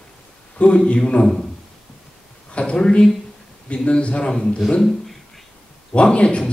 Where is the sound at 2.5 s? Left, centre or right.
Left.